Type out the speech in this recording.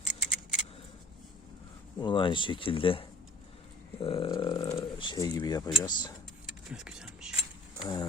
Bunu da aynı şekilde şey gibi yapacağız. Evet, güzelmiş.